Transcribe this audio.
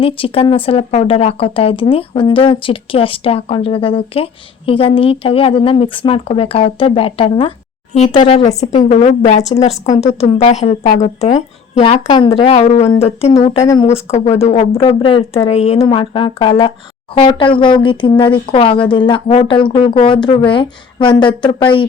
ಇಲ್ಲಿ chicken masala powder ಹಾಕೋತಾ ಇದ್ದೀನಿ. ಒಂದು ಚಿಟಕಿ ಅಷ್ಟೇ ಹಾಕೊಂಡಿರೋದು ಅದಕ್ಕೆ. ಈಗ ನೀಟಾಗಿ ಅದನ್ನು ಮಿಕ್ಸ್ ಮಾಡ್ಕೋಬೇಕಾಗುತ್ತೆ ಬ್ಯಾಟರ್ನ. ಈ ಥರ ರೆಸಿಪಿಗಳು ಬ್ಯಾಚುಲರ್ಸ್ಗಂತೂ ತುಂಬ ಹೆಲ್ಪ್ ಆಗುತ್ತೆ. ಯಾಕಂದರೆ ಅವರು ಒಂದೊತ್ತಿನ ಊಟನೇ ಮುಗಿಸ್ಕೋಬೋದು. ಒಬ್ರೊಬ್ಬರೇ ಇರ್ತಾರೆ, ಏನು ಮಾಡ್ಕೊಳಕ್ಕಾಗಲ್ಲ. ಹೋಟೆಲ್ಗೆ ಹೋಗಿ ತಿನ್ನೋದಕ್ಕೂ ಆಗೋದಿಲ್ಲ. ಹೋಟೆಲ್ಗಳ್ಗೆ ಹೋದ್ರೂ ಒಂದು 10 ರೂಪಾಯಿ.